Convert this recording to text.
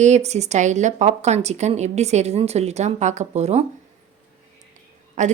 KFC ஸ்டைலில் popcorn chicken எப்படி செய்கிறதுன்னு சொல்லி தான் பார்க்க போகிறோம்.